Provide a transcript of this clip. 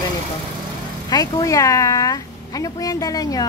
Ganito. Hi kuya! Ano po yung dala nyo?